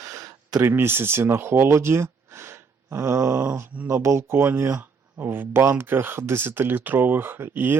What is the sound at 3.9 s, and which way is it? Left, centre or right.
Speech, right.